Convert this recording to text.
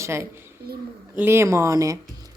Limone.